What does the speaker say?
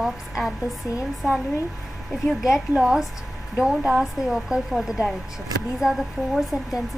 At the same salary. If you get lost, don't ask a yokel for the direction. These are the four sentences.